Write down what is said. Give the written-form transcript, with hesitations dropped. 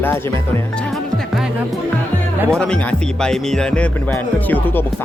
ได้ใช่ไหมตัวเนี้ย ใช่ครับมัน stack ได้ครับ เพราะว่าถ้ามีหงาย4ใบมีไดเนอร์เป็น van ก็ shield ทุกตัวบวก